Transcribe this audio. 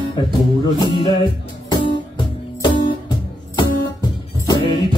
E puru di lettu.